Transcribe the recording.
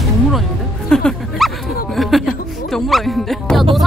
동물원인데? 동물원인데? 야, 너.